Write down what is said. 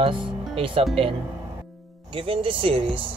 A sub n. Given this series,